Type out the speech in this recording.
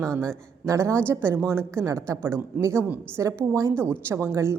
நடராஜ பெருமானுக்கு நடத்தப்படும் மிகவும் சிறப்பு வாய்ந்த உற்சவங்களில்.